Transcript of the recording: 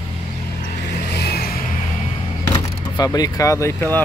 Fabricado aí pela